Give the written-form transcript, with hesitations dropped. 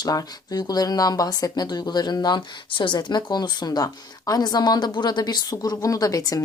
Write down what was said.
Duygularından bahsetme, duygularından söz etme konusunda. Aynı zamanda burada bir su grubunu da betimliyor.